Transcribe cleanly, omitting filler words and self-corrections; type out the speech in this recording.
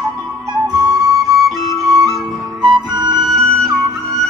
(no speech)